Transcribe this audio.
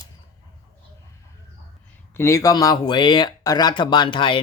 ทีนี้ก็มาหวยรัฐบาลไทย